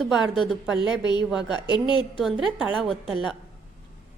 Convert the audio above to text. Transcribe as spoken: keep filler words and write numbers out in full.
ಬಾರ್ದು ಅದು ಪಲ್ಯ ಬೇಯುವಾಗ. ಎಣ್ಣೆ ಇತ್ತು ಅಂದರೆ ತಳ ಒತ್ತಲ್ಲ.